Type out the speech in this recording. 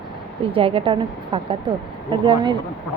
ওই জায়গাটা অনেক ফাঁকা তো, আর গ্রামের।